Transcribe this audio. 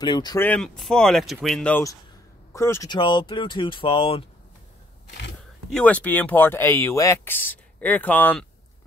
Blue trim, 4 electric windows, cruise control, Bluetooth phone, USB import AUX, aircon.